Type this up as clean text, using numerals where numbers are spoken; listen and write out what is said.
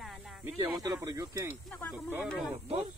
Miki, ¿a vos te lo prohibió quién? ¿Doctor o vos?